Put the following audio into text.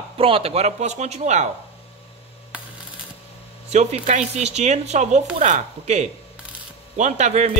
Pronto, agora eu posso continuar, ó. Se eu ficar insistindo, só vou furar. Por quê? Quando tá vermelho.